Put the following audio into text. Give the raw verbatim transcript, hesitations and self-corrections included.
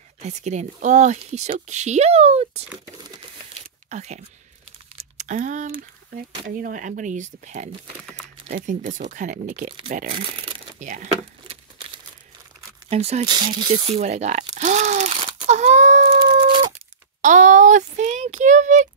Let's get in. Oh, he's so cute. Okay. Um, you know what? I'm gonna use the pen. I think this will kinda nick it better. Yeah. I'm so excited to see what I got. Oh, oh, thank you,